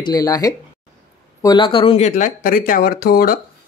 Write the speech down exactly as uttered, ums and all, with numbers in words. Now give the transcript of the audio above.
घेतलेला आहे. ओला करून घेतलाय तरी त्यावर थोडं.